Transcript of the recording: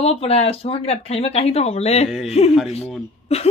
Obo pura suhagrat khaima kahi to bole. Ei, honeymoon.